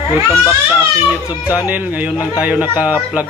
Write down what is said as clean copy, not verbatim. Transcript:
Welcome back sa aking YouTube channel. Ngayon lang tayo naka-vlog.